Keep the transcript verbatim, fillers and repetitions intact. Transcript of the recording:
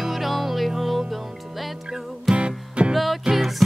Could only hold on to let go. Blow a kiss.